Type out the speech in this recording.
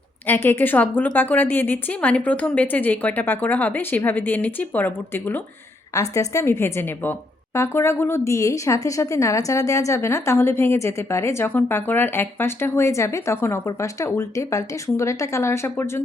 একে একে সবগুলো পাকোড়া দিয়ে দিচ্ছি, মানে প্রথম বেচে যেই কয়টা পাকোড়া হবে সেভাবে দিয়ে নিচ্ছি, পরবর্তীগুলো আস্তে আস্তে আমি ভেজে নেব। পাকোড়াগুলো দিয়েই সাথে সাথে নাড়াচাড়া দেওয়া যাবে না, তাহলে ভেঙে যেতে পারে। যখন পাকোড়ার এক পাশটা হয়ে যাবে তখন অপর পাশটা উল্টে পাল্টে সুন্দর একটা কালার আসা পর্যন্ত।